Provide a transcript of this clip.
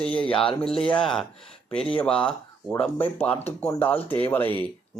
செய்ய யாருமில்லையா? பெரியவா உடம்பை பார்த்து கொண்டால் தேவலை.